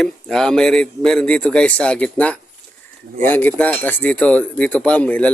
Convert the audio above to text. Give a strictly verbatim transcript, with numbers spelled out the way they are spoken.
Ah, may meron dito guys sa gitna. Yan, gitna. Tapos dito, dito pa may.